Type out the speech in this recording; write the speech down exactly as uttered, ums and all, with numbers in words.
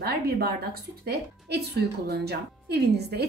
Bir bardak süt ve et suyu kullanacağım. Evinizde et